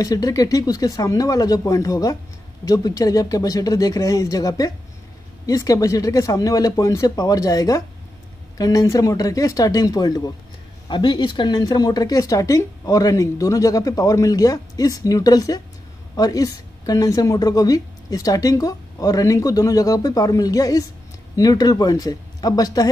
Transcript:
Capacitor के ठीक उसके सामने वाला जो पॉइंट होगा, जो पिक्चर अभी आप कैपेसिटर देख रहे हैं इस जगह पे, इस कैपेसिटर के सामने वाले पॉइंट से पावर जाएगा कंडेंसर मोटर के स्टार्टिंग पॉइंट को। अभी इस कंडेंसर मोटर के स्टार्टिंग और रनिंग दोनों जगह पे पावर मिल गया इस न्यूट्रल से, और इस कंडेंसर मोटर को भी स्टार्टिंग को और रनिंग को दोनों जगह पे पावर मिल गया इस न्यूट्रल पॉइंट से। अब बचता है।